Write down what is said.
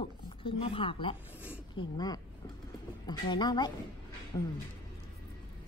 ครึ่งหน้าผากแล้ว เก่งมาก อ่ะเงยหน้าไว้